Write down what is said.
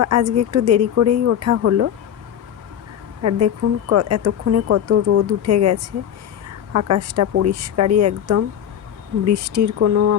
আজকে একটু দেরি করেই ওঠা হলো। আর দেখুন এতক্ষণে কত রোদ উঠে গেছে, আকাশটা পরিষ্কারই একদম, বৃষ্টির কোনো।